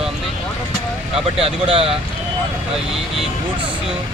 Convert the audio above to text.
ఉంది. కాబట్టి అది కూడా ఈ గూడ్స్.